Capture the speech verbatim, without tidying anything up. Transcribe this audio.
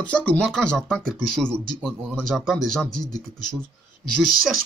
C'est pour ça que moi, quand j'entends quelque chose, j'entends des gens dire de quelque chose, je cherche.